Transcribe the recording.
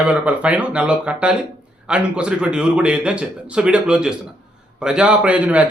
50,000 రూపాయల ఫైన్ నెలలోపు కట్టాలి. అండ్ ఇంకోసారి ఇటువంటి ఎవరు కూడా వేయొద్దని చెప్పారు. So video close చేస్తున్నా. ప్రజా ప్రయోజన.